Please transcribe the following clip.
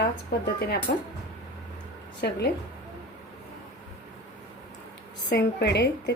याच पद्धतीने आपण सगळे सेम पेढे ते.